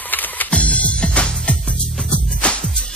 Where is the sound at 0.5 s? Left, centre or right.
Left.